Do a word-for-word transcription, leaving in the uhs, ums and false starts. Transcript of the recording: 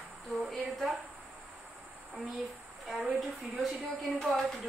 তো এই দুটা আমি আৰু এইটো ভিডিঅ' চিডিঅ' কেনেকুৱা হয়, ভিডিঅ'।